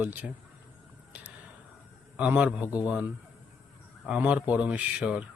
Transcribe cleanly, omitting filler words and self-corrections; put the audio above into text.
বলছে, আমার ভগবান, আমার পরমেশ্বর।